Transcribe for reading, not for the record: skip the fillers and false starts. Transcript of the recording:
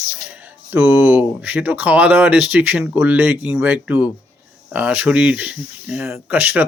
তো সে তো খাওয়া দাওয়া রেস্ট্রিকশন করলে কিংবা একটু শরীর কসরত।